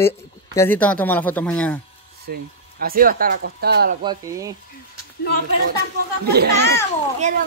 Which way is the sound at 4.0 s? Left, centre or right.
Centre.